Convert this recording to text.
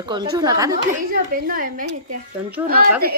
Còn chưa nó cá được. Còn chưa nó cá được.